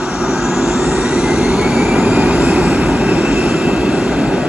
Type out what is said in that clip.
(no speech)